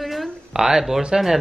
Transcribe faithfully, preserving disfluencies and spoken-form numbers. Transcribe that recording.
Ay, borsa.